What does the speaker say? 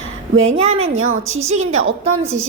왜냐하면요. 지식인데 어떤 지식?